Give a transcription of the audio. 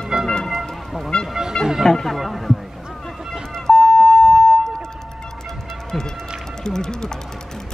気持ちよかった。